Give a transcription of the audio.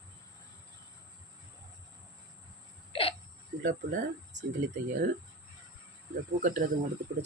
உள்ளப்புல சங்கிலி தையல். இந்த பூ கட்டுறது உங்களுக்கு பிடிச்சி.